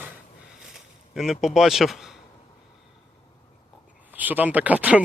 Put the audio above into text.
І не побачив, що там така.